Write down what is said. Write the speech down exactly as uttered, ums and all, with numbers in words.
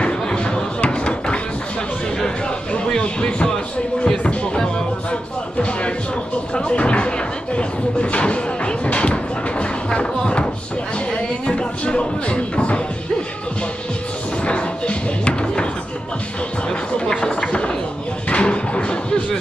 No to tak szczerze, próbuję oddychać, jest spoko. Komu kibicujemy? Tak, bo ale ja nie wiem, co w ogóle jest. Ja tylko patrzę, co się dzieje. Wyżej.